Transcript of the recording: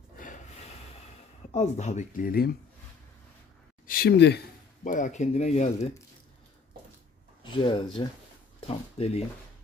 Az daha bekleyelim. Şimdi bayağı kendine geldi. Güzelce tam deliğin.